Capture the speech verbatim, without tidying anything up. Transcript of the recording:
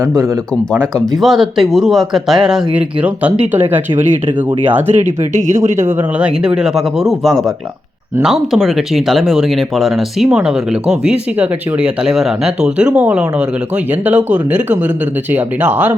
நண்பர்களுக்கும் வணக்கம். விவாதத்தை உருவாக்க தயாராக இருக்கிறோம். தந்தி தொலைக்காட்சி வெளியிட்டிருக்கக்கூடிய அதிரடி பேட்டி இது குறித்த விவரங்களை தான் இந்த வீடியோவில் பார்க்க போறோம். வாங்க பார்க்கலாம். நாம் தமிழர் கட்சியின் தலைமை ஒருங்கிணைப்பாளரான சீமான் அவர்களுக்கும் விசிக கட்சியுடைய தலைவரான தொல் திருமாவளவன் அவர்களுக்கும் எந்த அளவுக்கு ஒரு நெருக்கம் இருந்திருந்துச்சு அப்படின்னா, ஆரம்ப